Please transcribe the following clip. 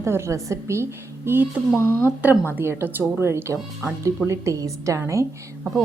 ഒരു റെസിപ്പി ഇത് മാത്രം മതി കേട്ടോ, ചോറ് കഴിക്കാം, അടിപൊളി ടേസ്റ്റാണേ. അപ്പോൾ.